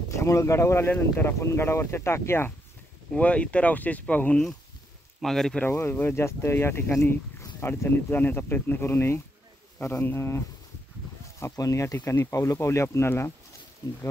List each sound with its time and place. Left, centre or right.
0.1 s speech: left
3.2 s speech: centre
5.2 s speech: centre
5.7 s speech: left